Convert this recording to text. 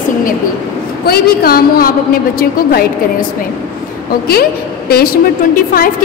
में भी कोई भी काम हो, आप अपने बच्चे को गाइड करें उसमें। Okay, page number 25 के।